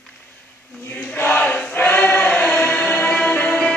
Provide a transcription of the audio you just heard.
You've got a friend.